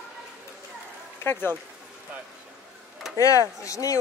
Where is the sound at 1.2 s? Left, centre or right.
Left.